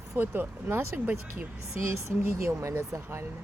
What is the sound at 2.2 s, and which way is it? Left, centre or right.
Speech, right.